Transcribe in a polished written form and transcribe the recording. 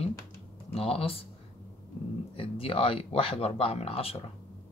ناقص ال DI 1.4.